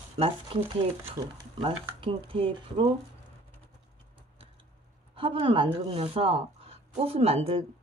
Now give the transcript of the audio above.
마스킹 테이프로 화분을 만들면서 꽃을